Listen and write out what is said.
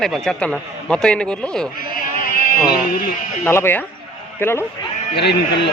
చెప్తున్నా. మొత్తం ఎన్ని గొర్రెలు? 40 పిల్లలు? 28 పిల్లలు.